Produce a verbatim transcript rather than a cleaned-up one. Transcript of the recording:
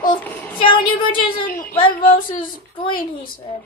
Well, shiny riches and red versus green, he said.